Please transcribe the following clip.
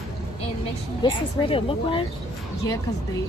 And make sure you ask for This is what it looked like? Yeah, because they.